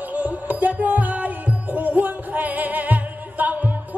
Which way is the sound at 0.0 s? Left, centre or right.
Right.